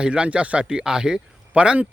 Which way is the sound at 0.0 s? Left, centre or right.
Right.